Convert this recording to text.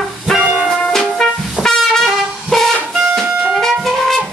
(no speech)